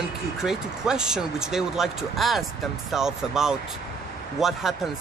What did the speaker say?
Creative question which they would like to ask themselves about what happens.